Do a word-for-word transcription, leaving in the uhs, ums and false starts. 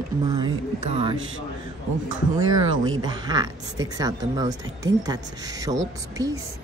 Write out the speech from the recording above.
My gosh. Well, clearly the hat sticks out the most. I think that's a Schulz piece.